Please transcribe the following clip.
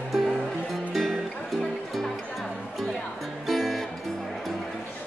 (no speech)